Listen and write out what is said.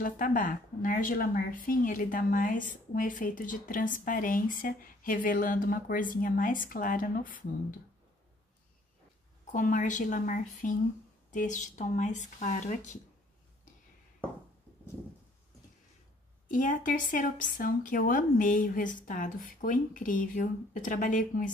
Tabaco. Na argila marfim, ele dá mais um efeito de transparência, revelando uma corzinha mais clara no fundo. Como a argila marfim deste tom mais claro aqui. E a terceira opção, que eu amei o resultado, ficou incrível. Eu trabalhei com